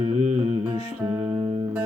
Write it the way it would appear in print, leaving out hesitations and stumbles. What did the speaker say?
Düştü.